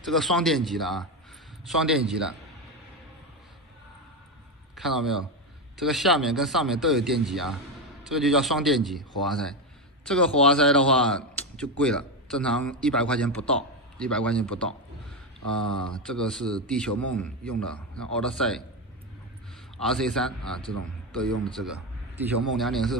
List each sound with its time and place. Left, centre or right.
0.0 s a man's voice: centre
4.7 s a man's voice: centre
15.8 s a man's voice: centre
16.9 s a man's voice: right
18.1 s a man's voice: centre
19.8 s a man's voice: centre